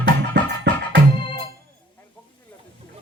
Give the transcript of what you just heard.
(no speech)